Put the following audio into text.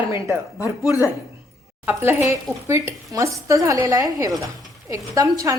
मिनटं भरपूर झाली. आपलं हे उपीट मस्त झालेलं आहे. हे बघा, एकदम छान.